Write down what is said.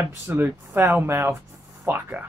Absolute foul-mouthed fucker.